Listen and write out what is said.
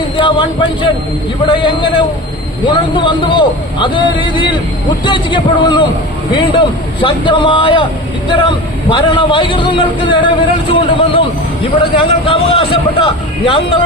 India one pension ഇവിടെ എങ്ങനെ ഉണർന്നു വന്നുവോ അതേ രീതിയിൽ ഉത്തേജിക്കപ്പെടുമെന്നും വീണ്ടും ശക്തമായ ഇത്തരം ഭരണ വൈകൃതങ്ങൾക്ക് നേരെ വിരൽ ചൂണ്ടുമെന്നും ഇവിടെ ഞങ്ങൾക്ക് അവകാശപ്പെട്ട ഞങ്ങളുടെ.